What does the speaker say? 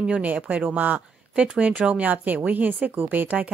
မြို့နယ်အဖွဲ့တို့မှ Fitwin drone များဖြင့် ဝေဟင်စစ်ကူပေးတိုက်ခိုက်။